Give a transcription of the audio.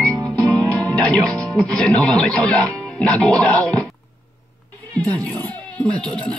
Danio. Cenowa metoda na głoda. Danio. Metoda na